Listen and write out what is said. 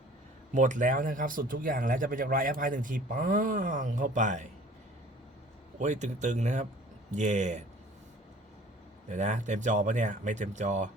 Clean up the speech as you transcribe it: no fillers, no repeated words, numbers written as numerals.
หมดแล้วนะครับ สุดทุกอย่างแล้วจะเป็นอย่างไร apply หนึ่งทีป้างเข้าไป โอ้ย ตึงๆนะครับ เย่ เดี๋ยวนะ เต็มจอปะเนี่ย ไม่เต็มจอ